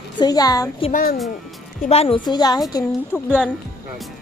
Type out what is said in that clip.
ซื้อยาที่บ้านที่บ้านหนูซื้อยาให้กินทุกเดือน ครับ